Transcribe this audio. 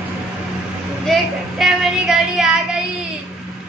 देख सकते हैं मेरी गाड़ी आ गई।